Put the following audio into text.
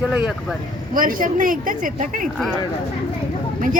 एक बारी. वर्षात एकदाच येता का इथे? म्हणजे?